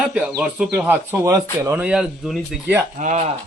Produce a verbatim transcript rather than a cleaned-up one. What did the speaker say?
વર્ષો પેલો સાતસો વર્ષ પહેલાનો યાર જૂની જગ્યા. હા.